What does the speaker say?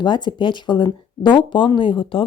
25 хвилин до повної готовності.